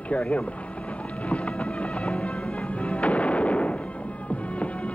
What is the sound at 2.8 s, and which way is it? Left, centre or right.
Artillery fire, left.